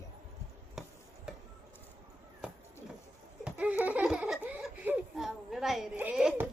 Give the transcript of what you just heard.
अवघड आहे रे.